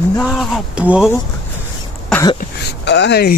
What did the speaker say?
Nah, bro. Hey.